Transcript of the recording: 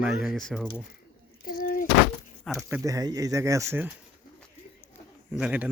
নাই হয়ে গেছে হবো। আর একটা দেখাই, এই জায়গায় আছে। এটা।